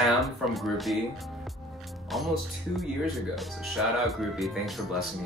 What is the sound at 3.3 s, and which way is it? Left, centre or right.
Speech, centre.